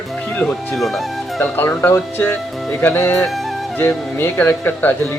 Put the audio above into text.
Feel হচ্ছিল না। তার কারণটা হচ্ছে এখানে যে মেয়ে ক্যারেক্টারটা আছে, লিড।